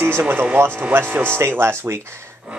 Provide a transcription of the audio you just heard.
Season with a loss to Westfield State last week.